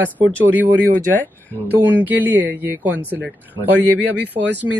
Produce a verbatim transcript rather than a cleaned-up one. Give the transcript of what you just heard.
Passport चोरी वोरी हो जाए तो उनके लिए है ये कॉन्सुलेट। और ये भी अभी फर्स्ट में।